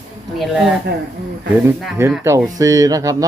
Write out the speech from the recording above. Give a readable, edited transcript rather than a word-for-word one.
นี่แหละ ค่ะ เห็น 94 นะครับเนาะ